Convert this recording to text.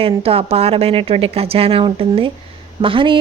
ఎంతో అపారమైనటువంటి ఖజానా ఉంటుంది. మహనీయులు.